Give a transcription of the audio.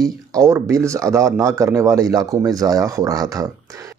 और बिल्स अदा ना करने वाले इलाकों में ज़ाया हो रहा था।